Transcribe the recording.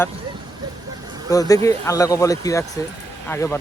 তো দেখি আল্লাহ কপালে কি রাখছে আগে।